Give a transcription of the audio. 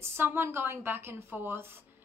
Someone going back and forth.